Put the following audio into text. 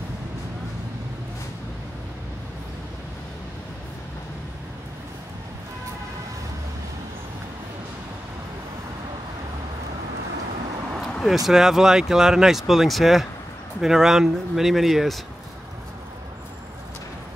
Yeah, so they have like a lot of nice buildings here. Been around many, many years.